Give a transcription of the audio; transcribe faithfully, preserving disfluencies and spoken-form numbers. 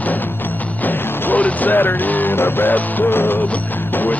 Floated Saturn in our bathtub. With